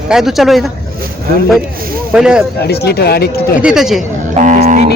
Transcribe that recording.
काय दूध चालू आहे इथं? पहिले? 2.5 litre, 2.5 litre. किती त्याचे?